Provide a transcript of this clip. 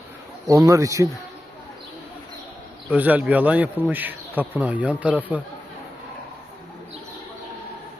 Onlar için özel bir alan yapılmış. Tapınağın yan tarafı.